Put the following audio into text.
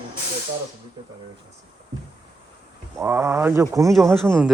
따라서 물배달을 갔습니다. 와, 이제 고민 좀 하셨는데.